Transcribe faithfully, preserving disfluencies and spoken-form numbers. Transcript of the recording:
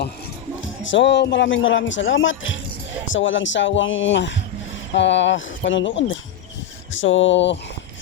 So maraming maraming salamat sa walang sawang ah, panonood. So.